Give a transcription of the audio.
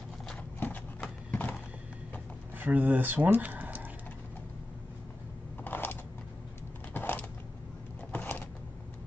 For this one.